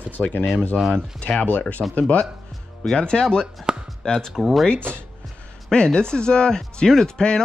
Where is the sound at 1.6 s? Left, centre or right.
Left.